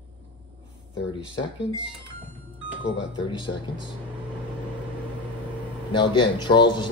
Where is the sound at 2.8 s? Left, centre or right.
Left.